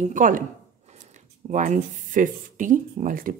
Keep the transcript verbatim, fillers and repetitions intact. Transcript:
Column. one fifty multiplied.